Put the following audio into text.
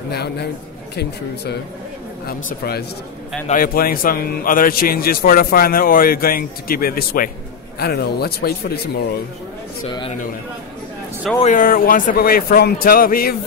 Now it came true, so I'm surprised. And are you planning some other changes for the final, or are you going to keep it this way? I don't know. Let's wait for the tomorrow. So I don't know now. So you're one step away from Tel Aviv.